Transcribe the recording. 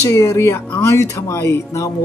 മൂർച്ചയേറിയ ആയുധമായി നാം.